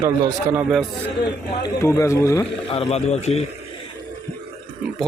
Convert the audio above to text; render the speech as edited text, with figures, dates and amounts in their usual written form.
Total 10খানা ব্যাস, 2 ব্যাস বসবে, আর বাদ বাকি।